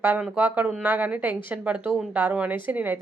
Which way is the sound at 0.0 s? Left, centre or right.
Right.